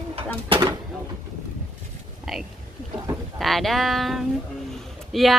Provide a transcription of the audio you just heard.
Xong. Đây. Ta-da. Yeah.